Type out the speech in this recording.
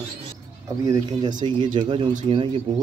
अब ये देखें जैसे ये जगह जो सी है ना, ये बहुत।